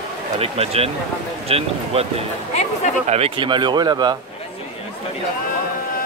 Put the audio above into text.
Avec ma Jen. Jen, on voit tes... Avec les malheureux là-bas.